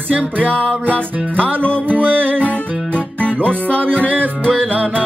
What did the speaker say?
Siempre hablas a lo güey, los aviones vuelan.